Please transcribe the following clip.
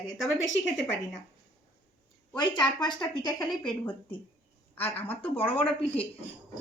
তবে বেশি খেতে পারি না, ওই 4-5টা পিঠে খেলেই পেট ভর্তি। আর আমার তো বড় বড় পিঠে।